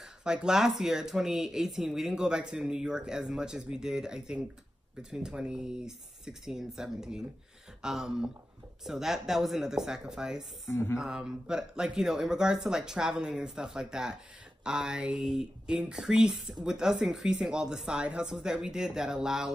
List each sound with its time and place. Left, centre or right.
0.2 s speech: centre
10.7 s speech: left
11.0 s speech: centre